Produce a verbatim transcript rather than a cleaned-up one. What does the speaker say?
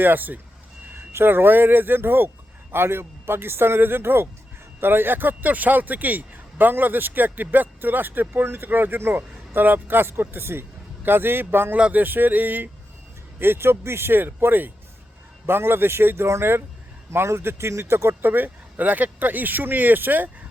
আছে, সেটা রয়ের এজেন্ট হোক আর পাকিস্তানের এজেন্ট হোক, তারা একাত্তর সাল থেকেই বাংলাদেশকে একটি ব্যর্থ রাষ্ট্রে পরিণত করার জন্য তারা কাজ করতেছে। কাজেই বাংলাদেশের এই এই চব্বিশের পরে বাংলাদেশে এই ধরনের মানুষদের চিহ্নিত করতে হবে। তারা এক একটা ইস্যু নিয়ে এসে।